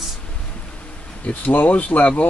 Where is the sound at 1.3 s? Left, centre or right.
Left.